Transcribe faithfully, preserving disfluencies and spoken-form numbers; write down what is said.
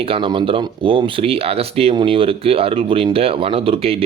மந்திரம் ஓம் ஸ்ரீ அகஸ்திய முனிவருக்கு அருள் புரிந்த வனதுர்க்கை.